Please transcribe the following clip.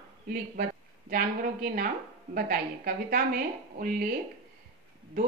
जानवरों के नाम बताइए। कविता में उल्लेख दो।